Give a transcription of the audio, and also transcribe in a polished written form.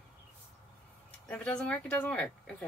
If it doesn't work, it doesn't work. Okay.